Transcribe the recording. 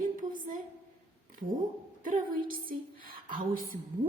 Він повзе? По травичці. А ось.